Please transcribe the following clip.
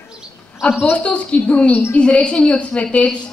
Апостолски думи, изречени от светец.